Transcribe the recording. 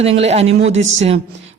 നിങ്ങളെ അനുമോദിച്ച്.